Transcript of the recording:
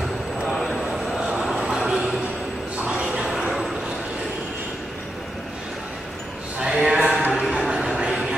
Selamat pagi, salam sejahtera untuk kita sekalian. Saya melihat acara ini.